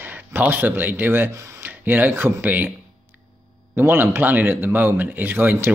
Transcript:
Possibly do a, you know, it could be, the one I'm planning at the moment is going through.